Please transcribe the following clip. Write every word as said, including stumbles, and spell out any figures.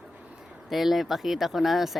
Dahil naipakita ko na sa